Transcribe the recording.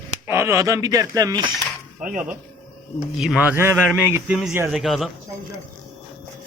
Abi adam bir dertlenmiş. Hangi adam? Malzeme vermeye gittiğimiz yerdeki adam.